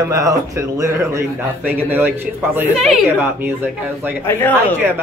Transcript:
out to literally nothing, and they're like, she's probably just thinking about music. I was like, I know. I jam